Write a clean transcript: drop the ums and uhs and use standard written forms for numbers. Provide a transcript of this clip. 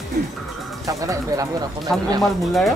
Xong cái này về làm luôn là hôm nay. 한국말 몰라요?